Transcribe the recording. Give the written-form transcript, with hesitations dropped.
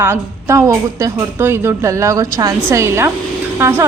ಆಗ್ತಾ ಹೋಗುತ್ತೆ ಹೊರತು ಇದು ಡಲ್ ಆಗೋ ಚಾನ್ಸೇ ಇಲ್ಲ. ಸೊ.